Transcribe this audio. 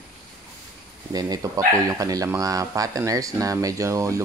Then ito pa po yung kanilang mga fatteners na medyo